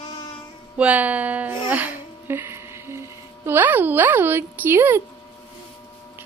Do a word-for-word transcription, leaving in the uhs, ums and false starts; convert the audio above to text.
Wow! Wow, wow, cute!